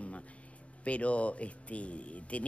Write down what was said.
Pero tenés.